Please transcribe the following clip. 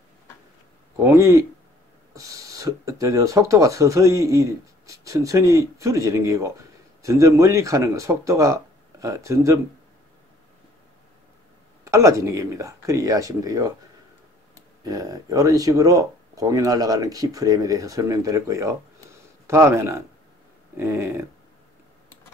공이 속도가 서서히 천천히 줄어지는 게고 점점 멀리 가는 건 속도가 점점 빨라지는 게입니다. 그리 이해하시면 돼요. 예, 이런 식으로 공이 날아가는 키프레임에 대해서 설명드렸고요. 다음에는